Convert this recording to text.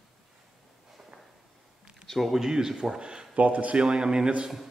So what would you use it for? Vaulted ceiling, I mean, it's